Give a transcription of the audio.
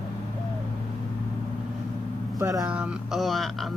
But, oh, I'm